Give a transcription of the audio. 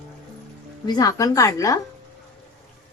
मी झाकण काढलं.